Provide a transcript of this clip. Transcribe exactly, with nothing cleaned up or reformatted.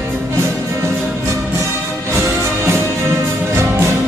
(no speech)